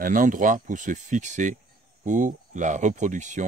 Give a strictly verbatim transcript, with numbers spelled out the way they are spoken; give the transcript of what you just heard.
Un endroit pour se fixer pour la reproduction.